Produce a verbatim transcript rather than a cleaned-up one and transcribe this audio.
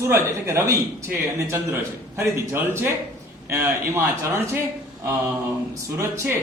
સૂરજ એટલે કે રવિ છે અને ચંદ્ર છે. ફરીથી જલ છે, અ, એમાં ચરણ છે, અ, સૂરજ છે.